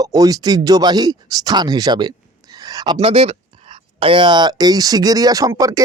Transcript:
ঐতিহ্যবাহী স্থান হিসাবে। আপনাদের এই সিগিরিয়া সম্পর্কে।